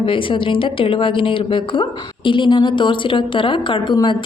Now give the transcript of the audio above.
ಬೇಯಿಸೋದ್ರಿಂದ ತೆಳುವಾಗಿಯೇ ಇರಬೇಕು. ಇಲ್ಲಿ ನಾನು ತೋರಿಸಿರೋ ಥರ ಕಡುಬು ಮಧ್ಯೆ.